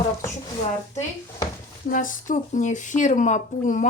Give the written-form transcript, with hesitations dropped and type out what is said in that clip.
44. Наступні фірма Puma.